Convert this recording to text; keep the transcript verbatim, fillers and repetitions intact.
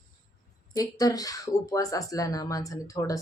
एकतर उपवास असला ना माणसाने थोडंसं.